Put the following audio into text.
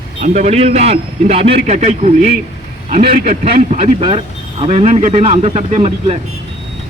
அந்த வழியில் தான் இந்த அமெரிக்க கைக்கூலி, அமெரிக்க ட்ரம்ப் அதிபர், அவன் என்னன்னு கேட்டீங்கன்னா அந்த சட்டத்தையும் மதிக்கல.